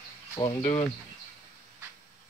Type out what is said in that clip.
That's what I'm doing.